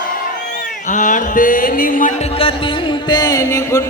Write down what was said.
ಆಡ್ತೇನಿ ಮಟ್ಕ ತಿಂತೇನಿ.